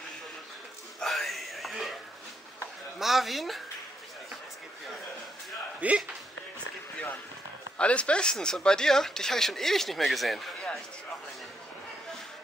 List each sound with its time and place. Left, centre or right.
1.0 s a sound: centre
3.0 s a woman's voice: centre
5.8 s speech: centre
7.7 s speech: centre